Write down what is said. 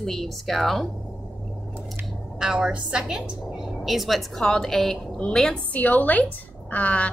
Leaves go. Our second is what's called a lanceolate.